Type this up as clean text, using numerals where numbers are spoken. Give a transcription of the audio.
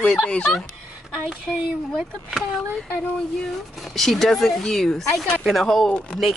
With Deja? I came with a palette I don't use. She doesn't use. I got in a whole naked.